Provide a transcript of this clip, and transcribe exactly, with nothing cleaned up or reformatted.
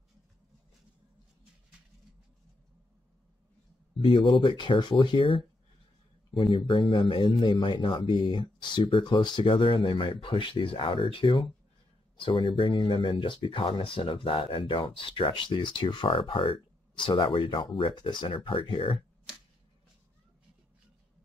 Be a little bit careful here. When you bring them in, they might not be super close together and they might push these outer two. So when you're bringing them in, just be cognizant of that and don't stretch these too far apart so that way you don't rip this inner part here.